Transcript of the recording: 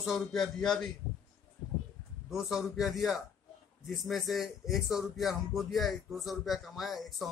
200 रुपया दिया भी, 200 रुपया दिया, जिसमें से 100 रुपया हमको दिया, 200 रुपया कमाया, 100।